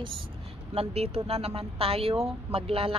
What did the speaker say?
Nandito na naman tayo, maglalakad.